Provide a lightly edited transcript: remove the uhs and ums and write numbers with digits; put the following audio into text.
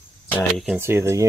Now you can see the